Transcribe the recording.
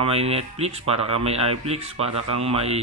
May Netflix, para kang may iFlix, para kang may